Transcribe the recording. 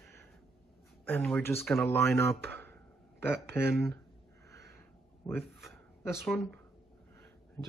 And we're just gonna line up that pin with this one and